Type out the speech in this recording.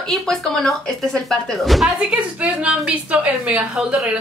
Y pues como no, este es el parte 2. Así que si ustedes no han visto el mega haul de regreso